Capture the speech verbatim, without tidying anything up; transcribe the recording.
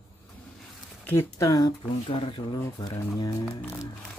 Kita bongkar dulu barangnya.